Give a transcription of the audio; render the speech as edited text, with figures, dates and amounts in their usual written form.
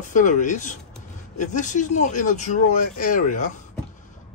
Filler is, if this is not in a dry area,